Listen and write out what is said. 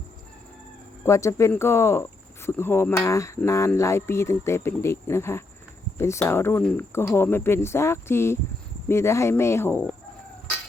กว่าจะเป็นก็ฝึกห่อมานานหลายปีตั้งแต่เป็นเด็กนะคะ เป็นสาวรุ่นก็ห่อไม่เป็นสักที มีแต่ให้แม่ห่อ